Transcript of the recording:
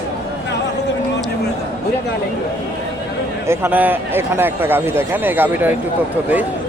এখানে এখানে একটা গাভী দেখেন, এই গাভীটার একটু তথ্য দেই।